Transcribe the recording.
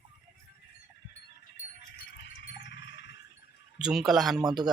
జుంకల Hanumanthu.